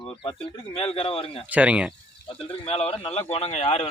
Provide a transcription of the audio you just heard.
ஒரு 10 லிட்டருக்கு மேல் கரை வருங்க. சரிங்க. 10 லிட்டருக்கு மேலே வரும். நல்லா குணங்க. யார்.